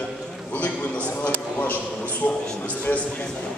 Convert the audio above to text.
Великої наснаги у вашому високому мистецтві.